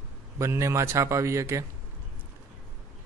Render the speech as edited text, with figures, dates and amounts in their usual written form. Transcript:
બંનેમાં છાપ આવી શકે.